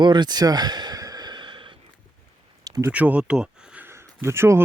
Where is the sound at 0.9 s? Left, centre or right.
Right.